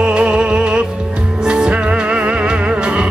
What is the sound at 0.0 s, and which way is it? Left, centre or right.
Music, right.